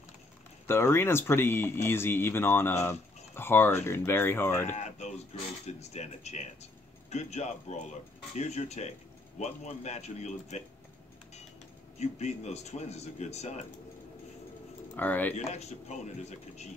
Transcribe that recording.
The arena's pretty easy, even on hard and very hard. Ah, those girls didn't stand a chance. Good job, Brawler. Here's your take. One more match and you'll advance. You beating those twins is a good sign. Alright. Your next opponent is a Khajiit.